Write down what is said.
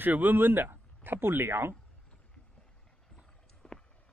是温温的，它不凉。